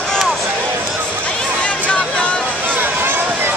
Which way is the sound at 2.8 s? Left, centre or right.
Right.